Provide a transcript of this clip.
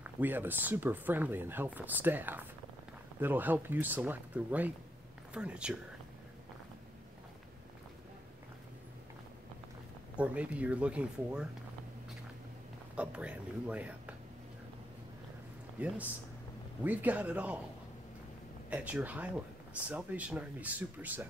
We have a super friendly and helpful staff that'll help you select the right furniture. Or maybe you're looking for a brand new lamp. Yes, we've got it all at your Highland Salvation Army Supercenter.